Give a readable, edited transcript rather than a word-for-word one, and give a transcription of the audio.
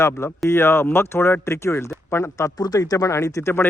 आपलं की मग थोडं ट्रिकी होईल ते. पण तात्पुरतं इथे पण आणि तिथे पण.